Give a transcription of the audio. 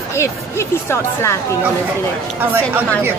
If he starts slacking on us, you know, send him my way.